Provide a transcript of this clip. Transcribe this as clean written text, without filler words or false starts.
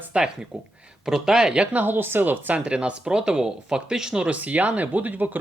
Спецтехніку. Проте, як наголосили в центрі нацпротиву, фактично росіяни будуть використовувати.